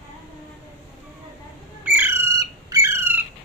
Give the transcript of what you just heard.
(no speech)